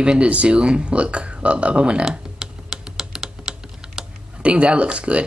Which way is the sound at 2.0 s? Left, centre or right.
Centre.